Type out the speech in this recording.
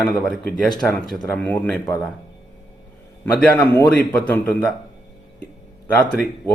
ಮಧ್ಯಾಹ್ನದವರೆಗೂ ಜ್ಯೇಷ್ಠ ನಕ್ಷತ್ರ ಮೂರನೇ ಪಾದ. ಮಧ್ಯಾಹ್ನ 3:28ರಿಂದ ರಾತ್ರಿ.